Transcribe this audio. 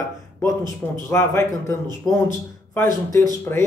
Bota uns pontos lá, vai cantando os pontos, faz um terço para